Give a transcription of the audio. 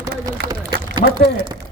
ಮತ್ತೆ.